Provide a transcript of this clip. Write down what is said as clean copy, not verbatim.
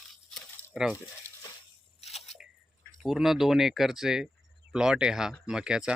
राहू दे. पूर्ण 2 एकरचे प्लॉट आहे हा मक्याचा.